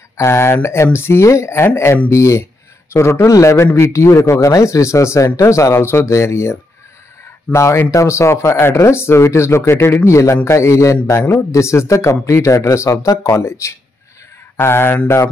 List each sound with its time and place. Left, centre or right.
0.2 s a man's voice: left